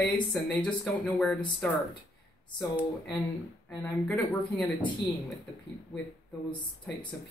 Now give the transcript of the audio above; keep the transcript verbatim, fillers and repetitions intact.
And they just don't know where to start. So, and, and I'm good at working in a team with the peop-, with those types of